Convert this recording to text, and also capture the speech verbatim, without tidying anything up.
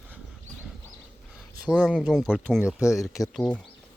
소양종 벌통 옆에 이렇게 또.